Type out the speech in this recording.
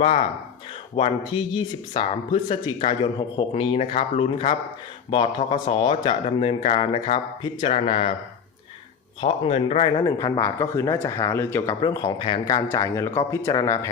ว่า วันที่ 23 พฤศจิกายน 66 นี้นะครับลุ้นครับ บอร์ดธกสจะดำเนินการนะครับ พิจารณา เคาะเงินไร่ละ 1,000 บาท ก็คือน่าจะหารือเกี่ยวกับเรื่องของแผนการจ่ายเงิน แล้วก็พิจารณาแผ